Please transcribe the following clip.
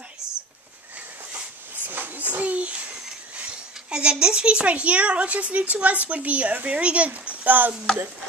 Nice. So you see. And then this piece right here, which is new to us, would be a very good